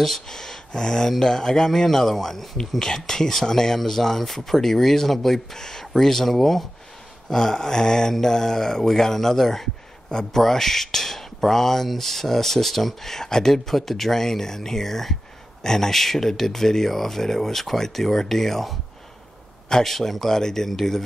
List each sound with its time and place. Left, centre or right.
0.3 s speech: centre
2.8 s speech: centre
7.2 s speech: centre
13.1 s speech: centre
19.7 s speech: centre